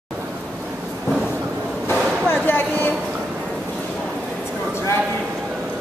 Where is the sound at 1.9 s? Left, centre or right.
Left.